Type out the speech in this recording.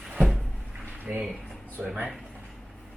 นี่ สวยไหม